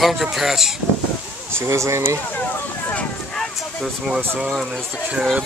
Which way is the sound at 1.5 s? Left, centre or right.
Right.